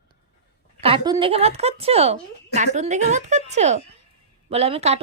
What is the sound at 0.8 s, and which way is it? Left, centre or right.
A woman's voice, centre.